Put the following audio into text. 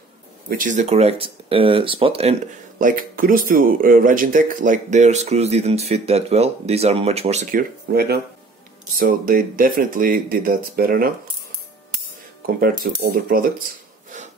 which is the correct spot. And like, kudos to Raijintek, like their screws didn't fit that well. These are much more secure right now. So they definitely did that better now compared to older products.